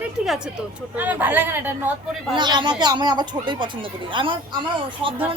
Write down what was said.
ঠিক আছে তো ছোট। আমার ভালো লাগে না এটা, নথ পরে ভালো। না, আমি আবার ছোটই পছন্দ করি। আমার আমার সব ধরনের।